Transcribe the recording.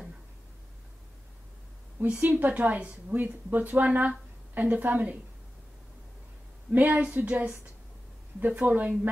We sympathize with Botswana and the family. May I suggest the following